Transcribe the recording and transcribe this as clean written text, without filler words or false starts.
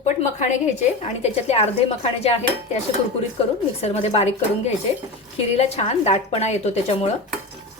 पट मखाणे घ्यायचे आणि त्याच्यातले अर्धे मखाणे जे आहेत ते असे कुरकुरीत करून मिक्सरमध्ये बारीक करून घ्यायचे. खिरीला छान दाटपणा येतो त्याच्यामुळं.